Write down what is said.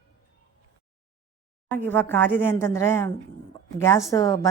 ಇವಾಗ ಕಾದಿದೆ ಅಂತಂದರೆ ಗ್ಯಾಸ್.